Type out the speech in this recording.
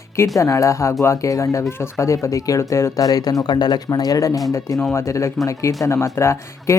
ಕೀರ್ತನಾಳ ಹಾಗೂ ಆಕೆಯ ಗಂಡ ವಿಶ್ವಾಸ್ ಪದೇ ಪದೇ ಕೇಳುತ್ತಾ ಇರುತ್ತಾರೆ. ಇದನ್ನು ಕಂಡ ಲಕ್ಷ್ಮಣ ಎರಡನೇ ಹೆಂಡತಿ ನೋವಾದರೆ ಲಕ್ಷ್ಮಣ ಕೀರ್ತನ ಮಾತ್ರ.